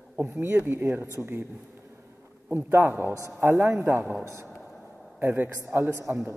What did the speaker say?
Und mir die Ehre zu geben. Und daraus, allein daraus, erwächst alles andere.